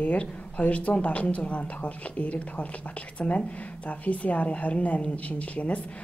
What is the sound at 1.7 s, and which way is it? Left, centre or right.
Speech, left.